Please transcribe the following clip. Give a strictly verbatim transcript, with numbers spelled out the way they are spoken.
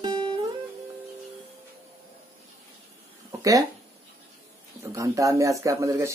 ওকে, তো গানটা আমি আজকে আপনাদেরকে।